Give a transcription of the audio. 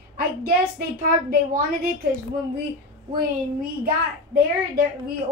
I guess they wanted it because when we got there, we.